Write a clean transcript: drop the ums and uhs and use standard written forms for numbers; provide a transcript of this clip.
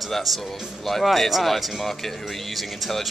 That sort of like theatre lighting market who are using intelligent.